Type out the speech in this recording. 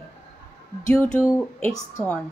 due to its thorns.